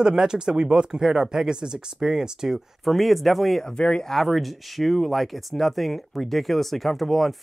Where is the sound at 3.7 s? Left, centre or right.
Left.